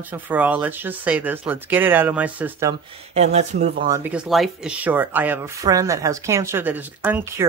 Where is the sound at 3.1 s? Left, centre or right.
Centre.